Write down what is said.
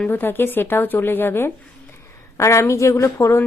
থাকে সেটাও চলে যাবে। আর আমি যেগুলো ফোড়ন